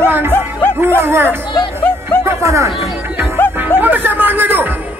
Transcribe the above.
The whole work. Governance. What is the man we do?